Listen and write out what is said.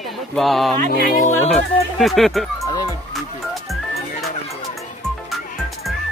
వామ్మో. అదే.